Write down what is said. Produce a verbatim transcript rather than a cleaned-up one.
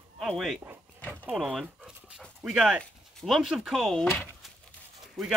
Oh, wait. Hold on. We got lumps of coal. We got